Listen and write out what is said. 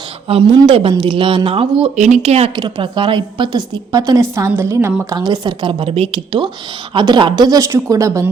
ಮುಂದೆ ಬಂದಿಲ್ಲ. ನಾವು ಎಣಿಕೆ ಹಾಕಿರೋ ಪ್ರಕಾರ 20ನೇ ಸ್ಥಾನದಲ್ಲಿ ನಮ್ಮ ಕಾಂಗ್ರೆಸ್ ಸರ್ಕಾರ ಬರಬೇಕಿತ್ತು, ಅದರ ಅರ್ಧದಷ್ಟು ಕೂಡ.